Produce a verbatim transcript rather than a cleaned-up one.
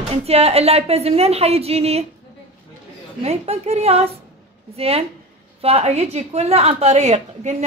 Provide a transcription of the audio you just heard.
انت ال lipase منين حيجيني؟ من البنكرياس. زين، فيجي كله عن طريق قلنا.